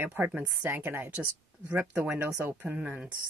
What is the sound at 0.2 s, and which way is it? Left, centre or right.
Speech, centre.